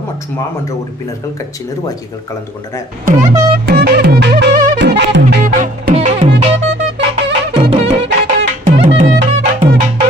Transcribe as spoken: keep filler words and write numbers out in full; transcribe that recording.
மற்றும் மாமன்ற உறுப்பினர்கள், கட்சி நிர்வாகிகள் கலந்து கொண்டனர்.